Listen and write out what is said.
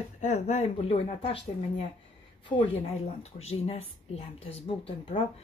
Edhe e mbulojna tashti me një folje najlon të kuzhinës, lem të zbuten pra.